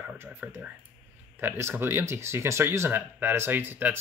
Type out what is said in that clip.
Hard drive right there. That is completely empty, so you can start using that. That is how you. That's